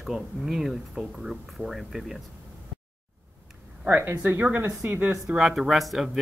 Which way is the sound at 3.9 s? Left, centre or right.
Right.